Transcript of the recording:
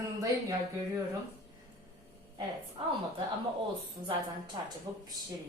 Yanındayım ya, görüyorum. Evet, almadı ama olsun, zaten çarçabuk pişiriyor.